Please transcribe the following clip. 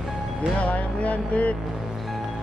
Kaya, kaya mo yan, Kurt.